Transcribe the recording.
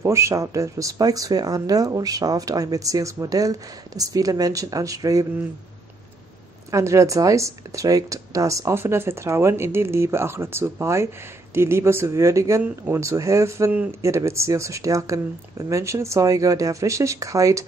Botschaft des Respekts füreinander und schafft ein Beziehungsmodell, das viele Menschen anstreben. Andererseits trägt das offene Vertrauen in die Liebe auch dazu bei, die Liebe zu würdigen und zu helfen, ihre Beziehung zu stärken. Wenn Menschen Zeuge der Festigkeit